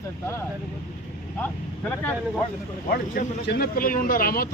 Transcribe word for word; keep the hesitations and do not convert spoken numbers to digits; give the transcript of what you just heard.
ఆ? పిల్లకాయలు వాళ్ళు- వాళ్ళు చిన్న చిన్న పిల్లలు ఉండరు. ఆ మాత్రం.